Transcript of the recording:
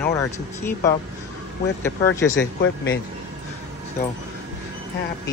Order to keep up with the purchase equipment. So happy.